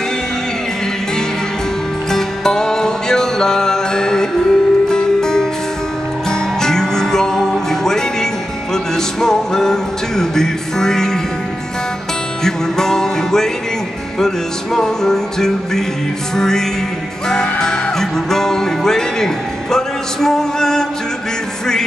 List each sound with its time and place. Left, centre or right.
2.0 s music: centre
6.6 s music: centre
12.4 s music: centre